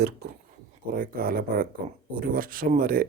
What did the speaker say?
തീർക്കും. കുറേ കാലപ്പഴക്കം, ഒരു വർഷം വരെ.